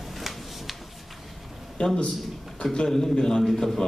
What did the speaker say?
Yalnız Kırklareli'nin bir handikapı var.